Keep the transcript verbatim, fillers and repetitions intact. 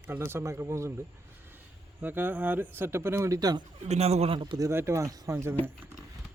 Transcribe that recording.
Condenser microphones ഉണ്ട്. അതൊക്കെ ആ ഒരു സെറ്റപ്പിന് വേണ്ടിയിട്ടാണ്. പിന്നെ അതുപോലെ പുതിയതായിട്ട് വാ- വാങ്ങിച്ചത്.